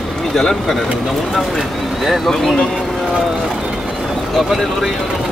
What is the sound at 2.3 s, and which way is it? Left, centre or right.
Speech, centre.